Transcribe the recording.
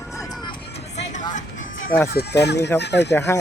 ล่าสุดตอนนี้ครับใกล้จะ